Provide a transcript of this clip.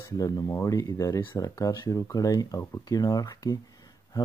له نوموړې ادارې سره کار شروع کړی او په کیڼ اړخ کې.